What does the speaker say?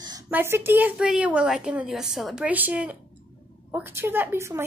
My 50th birthday, we're like gonna do a celebration. Or could that be for my